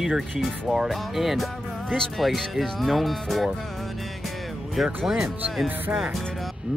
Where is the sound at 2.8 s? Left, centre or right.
Centre.